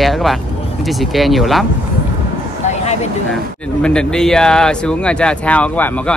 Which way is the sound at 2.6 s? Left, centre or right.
Centre.